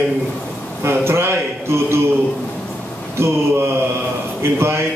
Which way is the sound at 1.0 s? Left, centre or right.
Right.